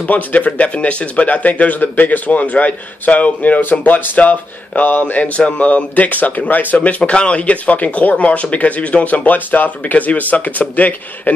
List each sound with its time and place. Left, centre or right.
0.0 s speech: left
0.5 s speech: left
7.0 s speech: left